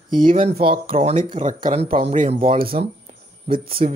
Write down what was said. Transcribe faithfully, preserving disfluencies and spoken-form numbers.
Even for chronic recurrent pulmonary embolism with severe.